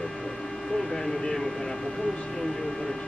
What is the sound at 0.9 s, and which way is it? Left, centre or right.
Speech, centre.